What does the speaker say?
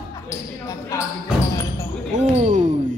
Uy.